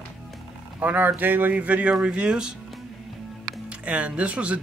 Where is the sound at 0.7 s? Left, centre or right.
Right.